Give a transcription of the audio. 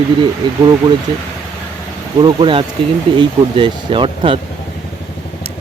ধীরে গ্রো করেছে, গ্রো করে আজকে কিন্তু এই পর্যায়ে এসেছে। অর্থাৎ।